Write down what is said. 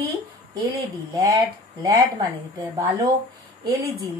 LAD lad, lad মানে বালক, elegy.